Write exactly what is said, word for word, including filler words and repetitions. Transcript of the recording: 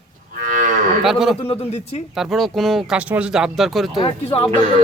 আমি তারপরও- নতুন নতুন দিচ্ছি। তারপরেও কোনো কাস্টমার যদি আবদার করে তো? হ্যাঁ, কিছু আবদার।